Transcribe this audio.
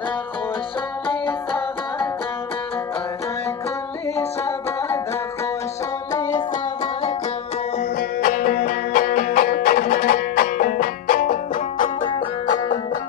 خوشحالی سحر کن، های های کل شب ده خوشحالی سحر کن.